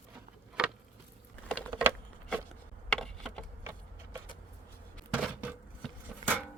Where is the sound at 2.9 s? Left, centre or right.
Centre.